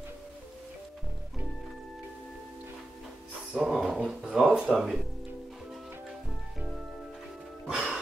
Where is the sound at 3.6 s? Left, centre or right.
Centre.